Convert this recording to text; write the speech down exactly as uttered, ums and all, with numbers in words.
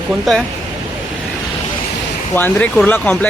कोणतं आहे? वांद्रे कुर्ला कॉम्प्लेक्स.